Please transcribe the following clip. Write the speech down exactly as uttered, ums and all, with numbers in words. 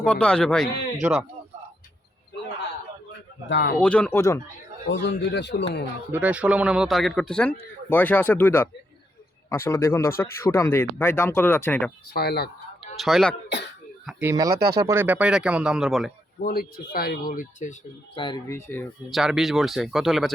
কত আসবে ভাই জোড়া? দাম? ওজন ওজন। ওজন দুইটা ষোলো মন। দুটাই ষোলো মনের মতো টার্গেট করতেছেন। বয়সে আছে দুই দাঁত। আসলে দেখুন দর্শক, সুঠাম দিয়ে। ভাই, দাম কত যাচ্ছেন এটা? ছয় লাখ। ছয় লাখ। এই মেলাতে আসার পরে ব্যাপারীরা কেমন দাম দর বলে? বলিচ্ছে চার, বলিচ্ছে চার বিশ এরকম। চার বিশ বলছে। কত হলে বেচা?